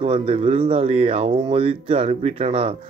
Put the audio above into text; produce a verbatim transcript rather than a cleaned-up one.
வந்த விருந்தாளியை அவமதித்து அனுப்பிட்டானா?